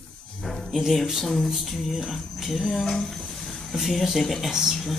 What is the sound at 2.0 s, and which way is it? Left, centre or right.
Speech, centre.